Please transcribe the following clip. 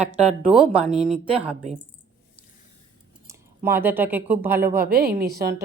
একটা ডো বানিয়ে নিতে হবে। ময়দাটাকে খুব ভালোভাবে এই মিশ্রণটা।